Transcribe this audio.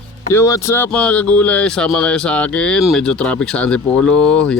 Yo, what's up mga kagulay? Sama kayo sa akin. Medyo traffic sa Antipolo.